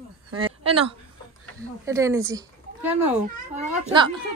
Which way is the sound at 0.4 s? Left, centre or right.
Centre.